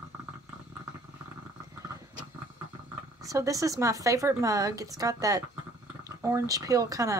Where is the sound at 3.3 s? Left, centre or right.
Centre.